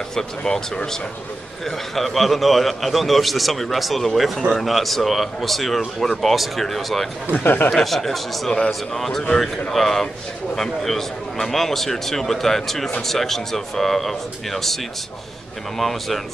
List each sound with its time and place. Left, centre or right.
0.4 s a man's voice: left
2.0 s a man's voice: centre
7.4 s speech: left
7.7 s a man's voice: centre
8.5 s a man's voice: centre
9.3 s a man's voice: centre
15.8 s a man's voice: centre